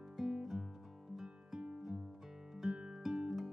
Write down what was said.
(no speech)